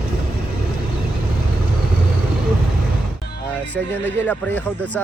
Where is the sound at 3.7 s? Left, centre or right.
Centre.